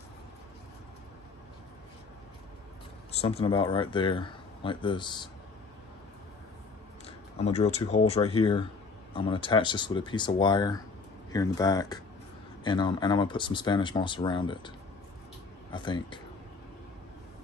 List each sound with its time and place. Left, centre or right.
3.1 s speech: centre
7.1 s speech: centre
15.7 s speech: centre